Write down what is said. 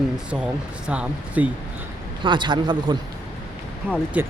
1 2 3 4 5 ชั้นครับทุกคน5หรือ7